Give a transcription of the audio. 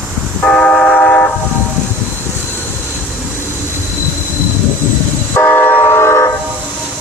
(no speech)